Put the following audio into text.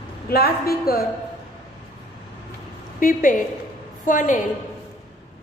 Glass beaker, pipette, funnel.